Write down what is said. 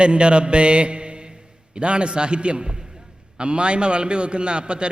എന്റെ റബ്ബേ. ഇതാണ് സാഹിത്യം. അമ്മായിമ്മ വിളമ്പി വെക്കുന്ന അപ്പത്തെ.